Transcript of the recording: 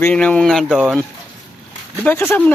Sabihin mo nga doon, di ba kasama?